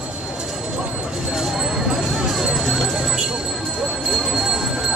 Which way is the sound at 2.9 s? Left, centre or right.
Centre.